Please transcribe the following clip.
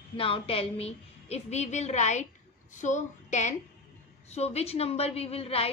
Now tell me, if we will write so 10, so which number we will write?